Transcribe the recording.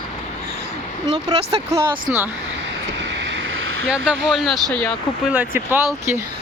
Ну, просто класно. Я довольна, що я купила ці палки.